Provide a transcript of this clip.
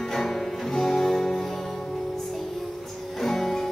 ได้ยินเสียงเธอ